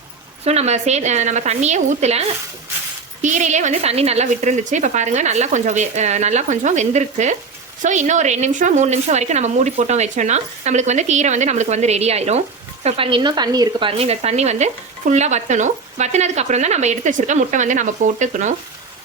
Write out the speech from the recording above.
So நம்ம தண்ணியே ஊற்றலை, கீரையிலே வந்து தண்ணி நல்லா விட்டுருந்துச்சு. இப்போ பாருங்கள், நல்லா கொஞ்சம் வெந்திருக்கு. ஸோ இன்னும் ஒரு 2 நிமிஷம் 3 நிமிஷம் வரைக்கும் நம்ம மூடி போட்டோம் வச்சோம்னா நம்மளுக்கு வந்து கீரை வந்து நம்மளுக்கு வந்து ரெடி ஆயிரும். ஸோ பாருங்கள், இன்னும் தண்ணி இருக்குது பாருங்கள். இந்த தண்ணி வந்து ஃபுல்லாக வற்றணும். வற்றினதுக்கு அப்புறம் தான் நம்ம எடுத்து வச்சிருக்க முட்டை வந்து நம்ம போட்டுக்கணும்.